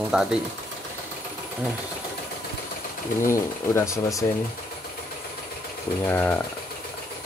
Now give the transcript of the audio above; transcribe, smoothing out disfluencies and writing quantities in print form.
Tadi. Ini udah selesai nih punya.